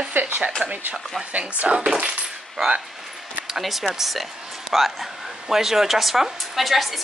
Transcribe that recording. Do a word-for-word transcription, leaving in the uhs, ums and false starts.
Fit check, let me chuck my things down. Right, I need to be able to see. Right, where's your dress from? My dress is